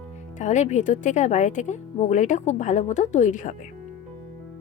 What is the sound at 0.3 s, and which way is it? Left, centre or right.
A woman's voice, left.